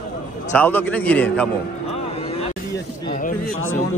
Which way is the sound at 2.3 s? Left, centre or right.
Centre.